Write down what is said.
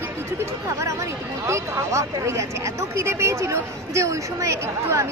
কিছু কিছু খাবার আমার ইতিমধ্যেই খাওয়া হয়ে গেছে, এত খিদে পেয়েছিল যে ওই সময় একটু আমি।